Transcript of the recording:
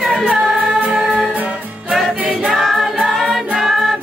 ကသ့ၣ်ညါလၢန